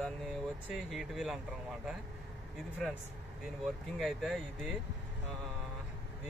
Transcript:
దాన్ని వచ్చి heat wheel అంటారు అనమాట. ఇది ఫ్రెండ్స్ దీని వర్కింగ్ అయితే ఇది.